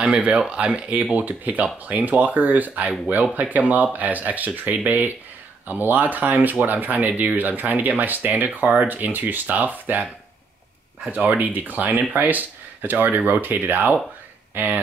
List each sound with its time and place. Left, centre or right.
0.0 s speech: right
11.1 s speech: right